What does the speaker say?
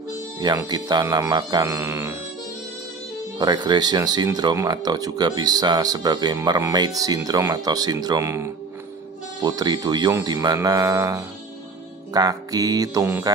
Yang kita namakan regression syndrome atau juga bisa sebagai mermaid syndrome atau sindrom putri duyung, di mana kaki, tungkai